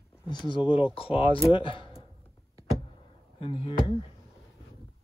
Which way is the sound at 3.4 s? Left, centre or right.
Centre.